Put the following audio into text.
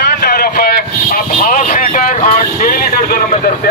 शानदार ऑफर, अब half litre और 1.5 लीटर दोनों में।